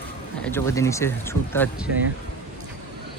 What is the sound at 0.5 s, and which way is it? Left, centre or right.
Speech, centre.